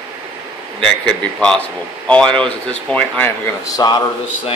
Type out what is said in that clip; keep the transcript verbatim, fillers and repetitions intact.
That could be possible. All I know is at this point, I am gonna solder this thing.